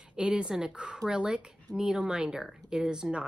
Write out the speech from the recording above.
It is an acrylic needleminder. It is not